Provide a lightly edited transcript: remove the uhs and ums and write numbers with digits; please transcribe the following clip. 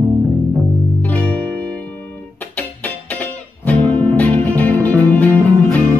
(no speech)